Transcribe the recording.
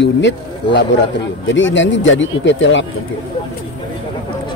Unit laboratorium. Jadi ini nanti jadi UPT Lab nanti.